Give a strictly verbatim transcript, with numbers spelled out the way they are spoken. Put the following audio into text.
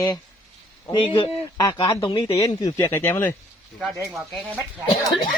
นี่คืออาการตรงนี้แต่เย็นคือเปียกกระแจมาเลย ก็เด้งว่าแกงให้เม็ดใหญ่